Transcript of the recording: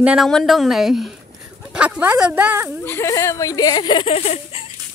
बिनानावमोन दं नै, थाखुमाजोबदों मैदेर।